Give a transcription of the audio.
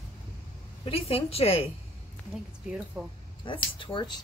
What do you think, Jay? I think it's beautiful. Let's torch.